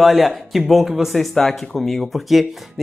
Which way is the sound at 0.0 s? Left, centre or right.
Centre.